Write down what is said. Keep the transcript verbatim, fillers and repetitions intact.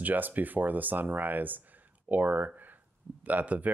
Just before the sunrise or at the very